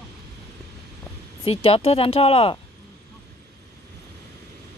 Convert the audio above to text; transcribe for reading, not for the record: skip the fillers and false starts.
Xì chó tôi tan cho rồi.